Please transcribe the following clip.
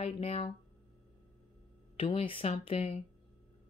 Right now, doing something.